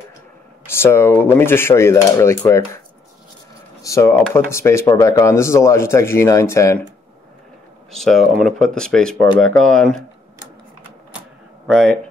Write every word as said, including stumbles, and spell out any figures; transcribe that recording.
So let me just show you that really quick. So I'll put the spacebar back on. This is a Logitech G nine ten. So I'm gonna put the spacebar back on, right?